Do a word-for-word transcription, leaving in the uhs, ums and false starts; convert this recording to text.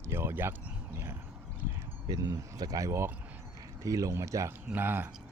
ยอยักษ์เนี่ย เป็นสกายวอล์ก ที่ลงมาจากหน้า